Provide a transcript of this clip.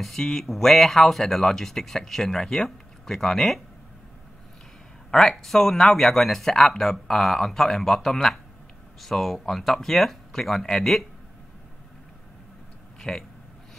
See warehouse at the logistics section right here. Click on it. Alright, so now we are going to set up the on top and bottom lah. So on top here, click on edit. Okay.